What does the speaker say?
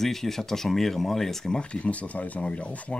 Seht ihr, ich habe das schon mehrere Male jetzt gemacht. Ich muss das alles nochmal wieder aufräumen.